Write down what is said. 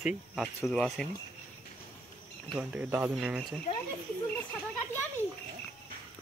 আজ শুধু আসেনি। ওখান থেকে দাদু নেমেছে।